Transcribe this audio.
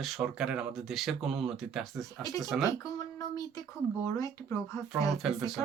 সরকারের, আমাদের দেশের কোনো উন্নতিতে আসতেছে এটা কিন্তু না। ইকোনমিতে খুব বড় একটা প্রভাব ফেলতেছে। প্রভাব ফেলতেছে।